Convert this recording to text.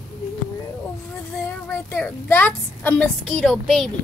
Right over there, right there. That's a mosquito baby.